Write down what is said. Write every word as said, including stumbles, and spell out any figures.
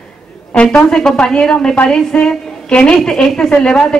Entonces, compañeros, me parece que en este, este es el debate.